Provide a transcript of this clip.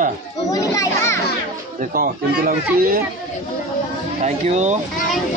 ଦେଖ କେମିତି ଲାଗୁଛି। Thank you.